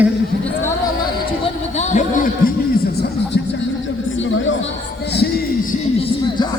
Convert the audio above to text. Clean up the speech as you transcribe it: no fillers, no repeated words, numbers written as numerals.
해주십니다. Does God allow you to win without 여기에 비밀이 있어요. 37장 1절부터 읽어봐요. 시작.